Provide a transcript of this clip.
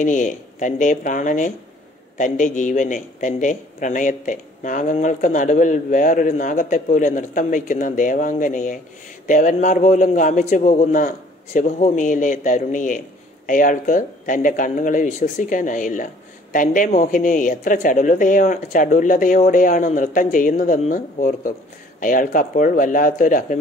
മോഹിനിയെ, തന്റെ പ്രാണനെ, തന്റെ ജീവനെ, തന്റെ പ്രണയത്തെ, നാഗങ്ങൾക്ക് നടുവിൽ വേറൊരു നാഗത്തെപ്പോലെ നൃത്തം വയ്ക്കുന്ന ദേവാംഗനയെ, ദേവന്മാർ പോലും കാമിച്ചു പോകുന്ന ശിവഭൂമിയിലെ തരുണിയെ. അയാൾക്ക് തന്റെ കണ്ണുകളെ വിശ്വസിക്കാനായില്ല. തന്റെ മോഹിനി എത്ര ചടുലതയോടെയാണ് നൃത്തം ചെയ്യുന്നതെന്ന് ഓർത്തു. അയാൾക്കപ്പോൾ വല്ലാത്തൊരു